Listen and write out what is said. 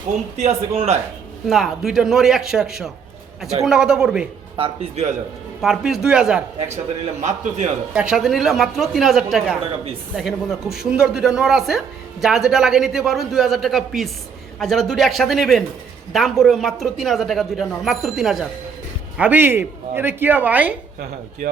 কমতি আছে কোনোটায়? না, দুইটা নরই 100 100। আচ্ছা, কোনটা কত পড়বে? Per piece 2000। Per piece 2000। একসাথে নিলে মাত্র 3000। একসাথে নিলে মাত্র 3000 টাকা। টাকা পিস। দেখেন বন্ধুরা, খুব সুন্দর দুইটা নর আছে, যা যেটা লাগে নিতে পারবেন 2000 টাকা পিস। আর যারা দুটো একসাথে নেবেন দাম পড়বে মাত্র 3000 টাকা, দুইটা নর মাত্র 3000। হাবিব, এটা কি হয় ভাই? কি?